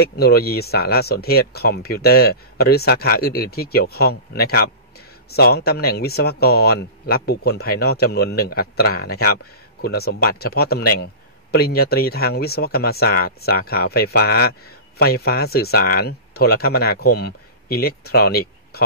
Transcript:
คโนโลยีสารสนเทศคอมพิวเตอร์ หรือสาขาอื่น ๆ ที่เกี่ยวข้องนะครับ 2. ตำแหน่งวิศวกร รับบุคคลภายนอกจำนวน 1 อัตรานะครับ คุณสมบัติเฉพาะตำแหน่ง ปริญญาตรีทางวิศวกรรมศาสตร์ สาขาไฟฟ้า ไฟฟ้าสื่อสาร โทรคมนาคม อิเล็กทรอนิกส์